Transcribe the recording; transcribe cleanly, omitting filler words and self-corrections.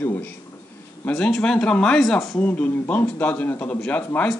De hoje. Mas a gente vai entrar mais a fundo em banco de dados orientado a objetos, mais.